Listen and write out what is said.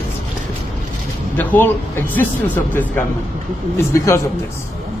The whole existence of this government is because of this.